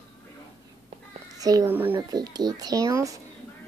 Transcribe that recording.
So you want one of the details.